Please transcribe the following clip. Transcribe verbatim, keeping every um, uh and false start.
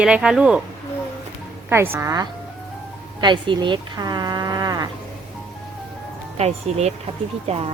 อะไรคะลูก ไก่สา ไก่สีเลสค่ะ ไก่สีเลสค่ะพี่พี่จ๋า